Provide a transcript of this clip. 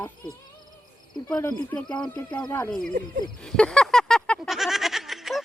असते ती पडत त्याच्यावर त्याच्यावर झाले.